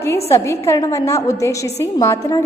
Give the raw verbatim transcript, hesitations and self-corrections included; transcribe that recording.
ಸಬೀಕರಣವನ್ನ ಉದ್ದೇಶಿಸಿ ಮಾತನಾಡಿದರು.